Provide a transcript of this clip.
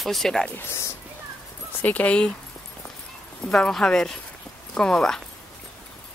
Funcionarios. Así que ahí vamos a ver cómo va.